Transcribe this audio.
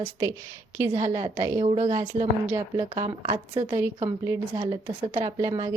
असते की झालं आता एवढं घासलं म्हणजे आपलं काम आजचं तरी कंप्लीट झालं. तसं तर आपल्या मागे.